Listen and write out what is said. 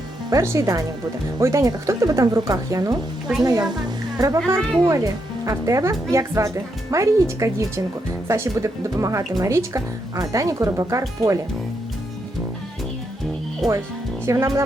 Перший Данік буде. Ой, Данік, а хто в тебе там в руках є? Ну, познайом. Робокар Полі. А в тебе як звати? Марічка, дівчинку. Саші буде допомагати Марічка, а Даніку Робокар Полі. Ой, ще вона.